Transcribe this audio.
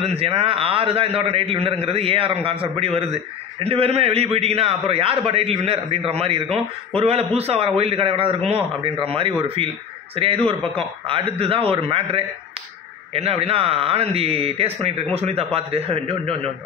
இருந்துச்சு. ஏன்னா 6 தான் இந்த வாட்டம் டைட்டில் வின்னருங்கிறது ஏஆர்எம் கான்செப்ட் படி வருது. ரெண்டு பேருமே வெளியே போயிட்டீங்கன்னா அப்புறம் யார் டைட்டில் வின்னர் அப்படின்ற மாதிரி இருக்கும். ஒருவேளை புதுசாக வர ஒயில்டு கடை வேணா இருக்குமோ அப்படின்ற மாதிரி ஒரு ஃபீல். சரியா, இது ஒரு பக்கம். அடுத்து தான் ஒரு மேட்ரே என்ன அப்படின்னா, ஆனந்தி டேஸ்ட் பண்ணிட்டு இருக்கும்போது சுனிதா பார்த்துட்டு no no no.